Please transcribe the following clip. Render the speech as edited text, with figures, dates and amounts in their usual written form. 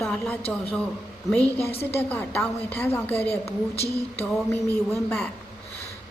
တာလှကျော်ဇော၊ အမေရိကန်စစ်တပ်က တာဝန်ထမ်းဆောင်ခဲ့တဲ့ ဗိုလ်ကြီးဒေါ်မီမီဝင်းဘတ်။